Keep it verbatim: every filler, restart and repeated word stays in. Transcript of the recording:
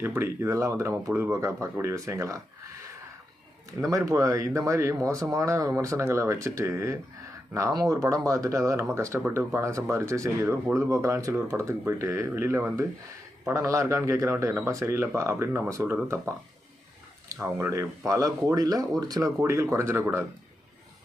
எப்படி இதெல்லாம் வந்து நம்ம பொழுதுபோக்காக பார்க்கக்கூடிய விஷயங்களா? இந்த மாதிரி இப்போ இந்த மாதிரி மோசமான விமர்சனங்களை வச்சுட்டு நாம் ஒரு படம் பார்த்துட்டு, அதாவது நம்ம கஷ்டப்பட்டு பணம் சம்பாரித்து சரி ஏதோ பொழுதுபோக்கலான்னு சொல்லி ஒரு படத்துக்கு போயிட்டு வெளியில் வந்து படம் நல்லா இருக்கான்னு கேட்குறவன்ட்ட என்னப்பா சரியில்லைப்பா அப்படின்னு நம்ம சொல்கிறது தப்பா? அவங்களுடைய பல கோடியில் ஒரு சில கோடிகள் குறைஞ்சிடக்கூடாது.